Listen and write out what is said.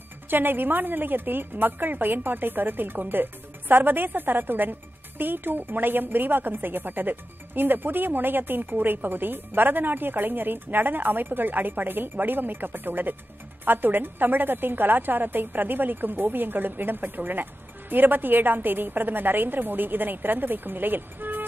சென்னை விமான நிலையத்தில் மக்கள் பயன்பாட்டை கருத்தில் கொண்டு சர்வதேச தரத்துடன் T2 முனையம் விரிவாக்கம் செய்யப்பட்டது. இந்த புதிய முனையத்தின் கூரை பகுதி பரதநாட்டிய கலைஞரின் நடன அமைப்புகள் அடிப்படையில் வடிவமைக்கப்பட்டுள்ளது. அத்துடன் தமிழகத்தின் கலாச்சாரத்தை பிரதிபலிக்கும் ஓவியங்களும் இடம்பெற்றுள்ளன. 27ஆம் தேதி பிரதமர் நரேந்திர மோடி இதனை திறந்து வைக்கும் நிலையில்.